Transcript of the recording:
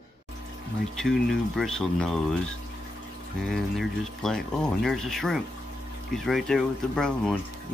My two new bristlenose, and they're just playing. Oh, and there's a shrimp. He's right there with the brown one.